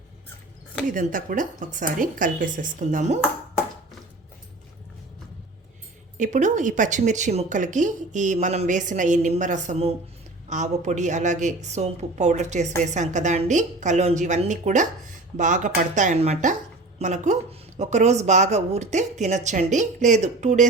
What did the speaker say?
ఇదంతా కూడా ఒకసారి కలిపేసేసుకుందాము. ఇప్పుడు ఈ పచ్చిమిర్చి ముక్కలకి ఈ మనం వేసిన ఈ నిమ్మరసము, ఆవ పొడి, అలాగే సోంపు పౌడర్ చేసి వేసాం కదా అండి, కలోంజి, ఇవన్నీ కూడా బాగా పడతాయన్నమాట. మనకు ఒకరోజు బాగా ఊరితే తినచ్చండి, లేదు 2 డేస్.